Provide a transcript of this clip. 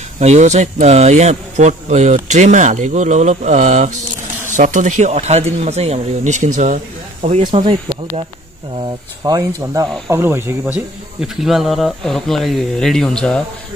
यो चाहिँ यहाँ पोट यो ट्रेमा हालेको लगभग 17 देखि 18 दिनमा चाहिँ हाम्रो यो निस्किन्छ। अब यसमा चाहिँ हल्का 6 इन्चभन्दा अग्लो भइसकेपछि यो फिल्डमा लगेर रोप्न लागि रेडी हुन्छ।